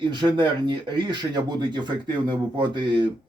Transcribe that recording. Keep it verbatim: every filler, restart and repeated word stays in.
Інженерні рішення будуть ефективними проти.